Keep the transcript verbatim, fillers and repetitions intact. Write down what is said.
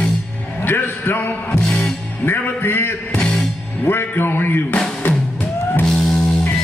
Just don't, never did work on you.